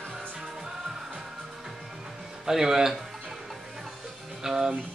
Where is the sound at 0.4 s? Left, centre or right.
Centre.